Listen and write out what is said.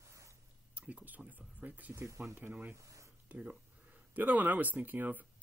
Equals 25, right? Because you take 1 10 away. There you go. The other one I was thinking of